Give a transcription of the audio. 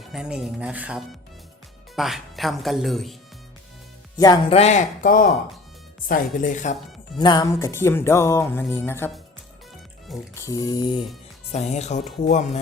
นั่นเองนะครับ ไปทำกันเลย อย่างแรกก็ใส่ไปเลยครับ น้ำกระเทียมดองนั่นเองนะครับ โอเค ใส่ให้เขาท่วมนะ